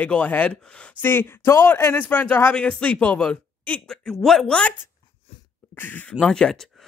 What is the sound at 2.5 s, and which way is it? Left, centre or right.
Speech, centre.